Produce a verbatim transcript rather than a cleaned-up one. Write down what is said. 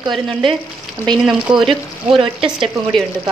വരുന്നുണ്ട്. അപ്പോൾ ഇനി നമുക്ക് ഒരു ഒരൊറ്റ സ്റ്റെപ്പും കൂടി ഉണ്ട്.